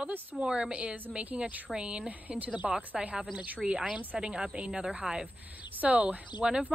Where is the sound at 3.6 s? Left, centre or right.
Centre.